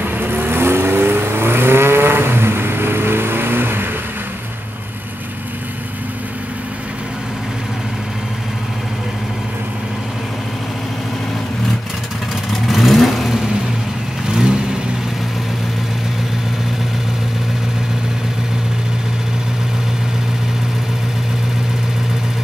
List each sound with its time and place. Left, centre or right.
0.0 s vehicle: right
12.6 s vehicle: centre
14.3 s vehicle: centre